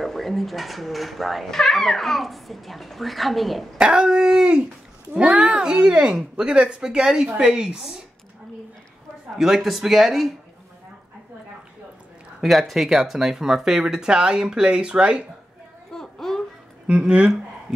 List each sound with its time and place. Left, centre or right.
0.0 s speech: centre
3.7 s speech: centre
9.4 s speech: centre
12.4 s speech: centre; by 15.2 s right
15.9 s a sound: centre
16.9 s speech: right
17.7 s speech: centre